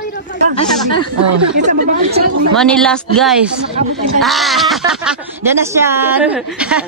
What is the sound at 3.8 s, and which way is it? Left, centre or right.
Speech, right.